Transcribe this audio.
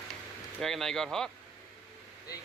You reckon they got hot?